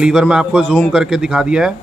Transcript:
Liver मैं आपको zoom करके दिखा दिया है।